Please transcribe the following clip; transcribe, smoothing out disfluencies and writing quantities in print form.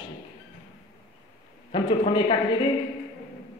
فهمتوا ال premier cas clinique؟